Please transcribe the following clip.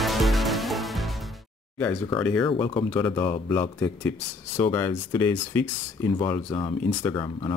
Guys, Ricardo here. Welcome to another Blog Tech Tips. So guys, today's fix involves Instagram, and